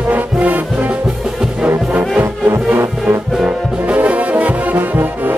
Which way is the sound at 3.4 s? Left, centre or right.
Right.